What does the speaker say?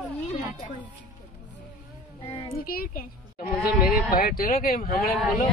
मुझे मेरे पैर टेरो के हमने बोलो।